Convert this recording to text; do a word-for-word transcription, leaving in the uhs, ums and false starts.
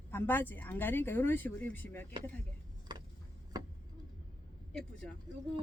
반바지 안 가리니까 이런 식으로 입으시면 깨끗하게 예쁘죠? 요거.